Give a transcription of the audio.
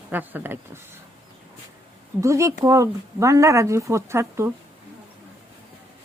রাস্তা দাইতেছে। যদি বান্দারা যদি পথ ছাড়তো।